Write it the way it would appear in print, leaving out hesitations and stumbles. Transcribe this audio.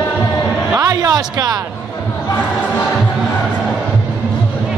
Vai Oscar!